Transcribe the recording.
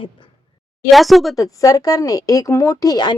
यासोबतच सरकारने एक मोठी आणि